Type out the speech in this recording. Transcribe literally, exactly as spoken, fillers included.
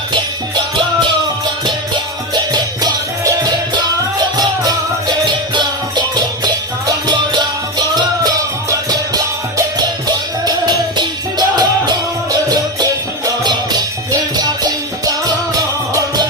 Krishna, Hare Hare, Hare Rama, Hare Rama, Rama Rama, Hare Hare. Hare Krishna, Hare Krishna, Krishna Krishna.